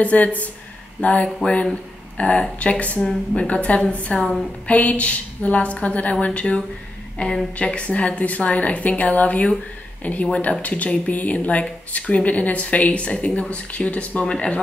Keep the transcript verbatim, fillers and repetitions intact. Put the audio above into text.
Visits, like when uh, Jackson, when got seven song Page, the last concert I went to, and Jackson had this line, "I think I love you," and he went up to J B and like screamed it in his face. I think that was the cutest moment ever.